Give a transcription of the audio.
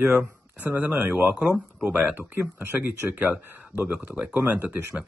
Szerintem ez egy nagyon jó alkalom, próbáljátok ki, ha segítség kell, dobjatok egy kommentet, és meg.